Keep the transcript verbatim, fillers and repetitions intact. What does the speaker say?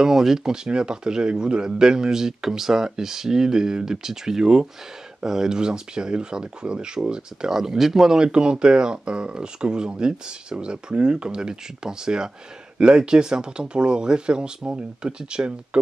Vraiment envie de continuer à partager avec vous de la belle musique comme ça ici, des, des petits tuyaux, euh, et de vous inspirer, de vous faire découvrir des choses, et cetera. Donc dites-moi dans les commentaires euh, ce que vous en dites, si ça vous a plu. Comme d'habitude, pensez à liker, c'est important pour le référencement d'une petite chaîne comme